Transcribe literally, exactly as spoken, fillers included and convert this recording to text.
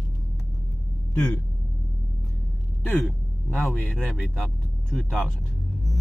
Two. Two. Now we rev it up to two thousand.